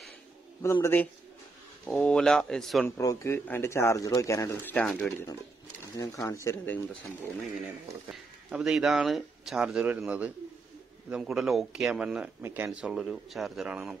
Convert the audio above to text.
അപ്പോൾ നമ്മുടെ ഓല S1 പ്രോക്ക് അതിന്റെ ചാർജർ വയ്ക്കാനായിട്ടൊരു സ്റ്റാൻഡ് മേടിച്ചിട്ടുണ്ട്. അത് ഞാൻ കാണിച്ചു തരാം എന്താ സംഭവം എങ്ങനെയാണെന്നുള്ളതൊക്കെ. അപ്പോൾ ഇതാണ് ചാർജർ വരുന്നത്. ഇത് നമുക്കിവിടെ ലോക്ക് ചെയ്യാൻ പറ്റുന്ന മെക്കാനിസം ഉള്ളൊരു ചാർജറാണ്. നമുക്ക്.